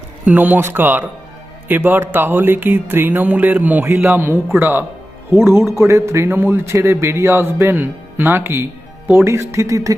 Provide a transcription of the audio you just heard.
নমস্কার। এবার তাহলে কি তৃণমূলের মহিলা মুখরা হুড়হুড় করে তৃণমূল ছেড়ে বেরিয়ে আসবেন, নাকি পরিস্থিতি থেকে?